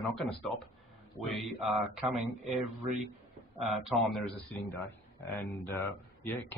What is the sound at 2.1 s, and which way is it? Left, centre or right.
Speech, right.